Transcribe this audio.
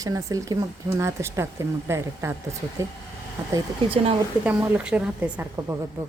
असेल की मग घेऊन आतच टाकते, मग डायरेक्ट आतच होते. आता इथं किचन आवरते, त्यामुळे लक्ष राहते सारखं बघत बघत.